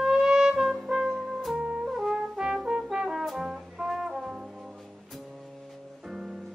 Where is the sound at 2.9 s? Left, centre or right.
Centre.